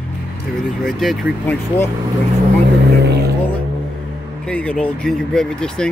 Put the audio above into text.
There it is right there, 3.4, 3400, whatever you want to call it. Okay, you got old gingerbread with this thing.